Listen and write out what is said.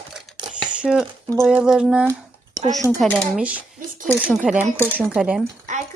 Şu boyalarını kurşun kalemmiş. Kurşun kalem, kurşun kalem.